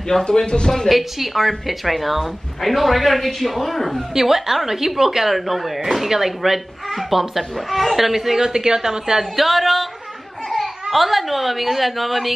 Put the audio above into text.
You have to wait until Sunday. Itchy armpits right now. I know, I got an itchy arm. Yeah, what? I don't know. He broke out of nowhere. He got like red bumps everywhere. Pero mis amigos, te quiero, te amo, te adoro. Hola, nuevo amigos, la nueva amiga.